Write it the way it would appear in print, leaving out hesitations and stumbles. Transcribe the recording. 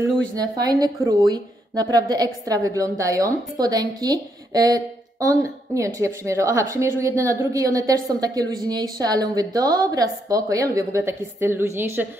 Luźne, fajny krój, naprawdę ekstra wyglądają. Spodenki. On, nie wiem, czy je przymierzał. Aha, przymierzył jedne na drugie i one też są takie luźniejsze, ale mówię, dobra, spoko. Ja lubię w ogóle taki styl luźniejszy.